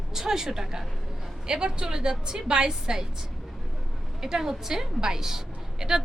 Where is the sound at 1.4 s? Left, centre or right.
Right.